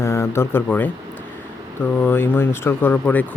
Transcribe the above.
দরকার পড়ে। তো ইমো ইনস্টল করার পরে খুব